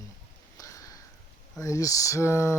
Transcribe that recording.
Із